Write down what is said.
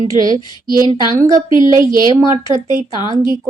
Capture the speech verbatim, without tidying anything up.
என்று என் தங்கப்பிள்ளை ஏமாற்றத்தை தாங்கிக்.